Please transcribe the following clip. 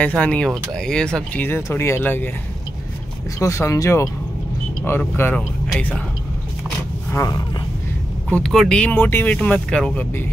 ऐसा नहीं होता है, ये सब चीज़ें थोड़ी अलग है, इसको समझो और करो ऐसा। हाँ, खुद को डीमोटिवेट मत करो कभी।